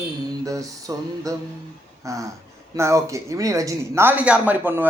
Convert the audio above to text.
சொந்தம். நான் ஓகே, இவனி ரஜினி. நாளைக்கு யார் மாதிரி பண்ணுவேன்?